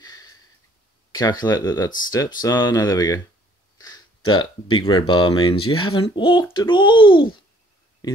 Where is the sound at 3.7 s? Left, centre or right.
Centre.